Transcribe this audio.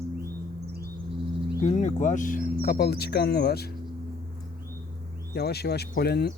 Günlük var. Kapalı çıkanlı var. Yavaş yavaş polen.